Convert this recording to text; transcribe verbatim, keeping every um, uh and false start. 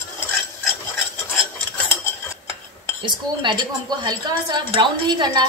इसको मैदे को हमको हल्का सा ब्राउन नहीं करना।